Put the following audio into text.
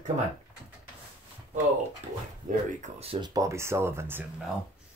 Come on. Oh, boy. There he goes. There's Bobby Sullivan's in now.